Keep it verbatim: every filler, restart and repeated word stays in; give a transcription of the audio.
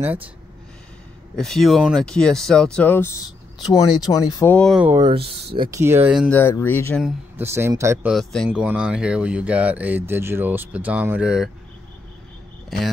If you own a Kia Seltos twenty twenty-four or a Kia in that region, the same type of thing going on here where you got a digital speedometer and